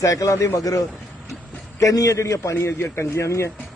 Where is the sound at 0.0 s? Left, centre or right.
Left.